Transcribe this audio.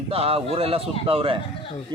ಅಂತ ಊರೆಲ್ಲ ಸುತ್ತವ್ರೆ.